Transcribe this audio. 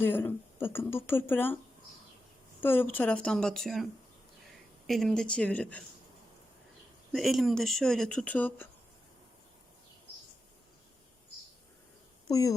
Alıyorum. Bakın bu pırpıra böyle bu taraftan batıyorum. Elimde çevirip ve elimde şöyle tutup bu